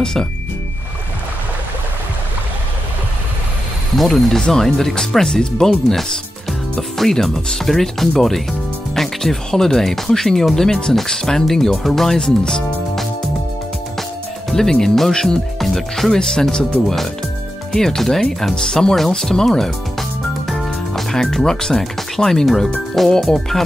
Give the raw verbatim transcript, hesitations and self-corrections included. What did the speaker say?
Modern design that expresses boldness. The freedom of spirit and body. Active holiday, pushing your limits and expanding your horizons. Living in motion in the truest sense of the word. Here today and somewhere else tomorrow. A packed rucksack, climbing rope, oar or paddle.